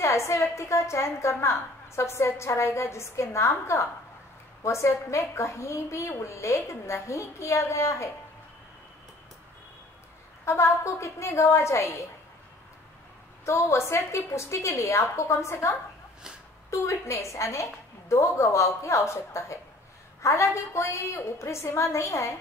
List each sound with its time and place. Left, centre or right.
0.0 s a woman's voice: left
10.4 s a woman's voice: left
13.5 s a woman's voice: left
16.7 s a woman's voice: left